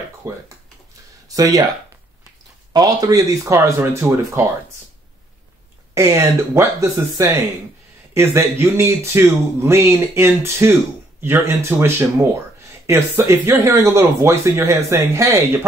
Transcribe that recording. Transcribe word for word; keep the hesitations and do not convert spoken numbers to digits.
Quick. So yeah, all three of these cards are intuitive cards. And what this is saying is that you need to lean into your intuition more. If, if you're hearing a little voice in your head saying, hey, you're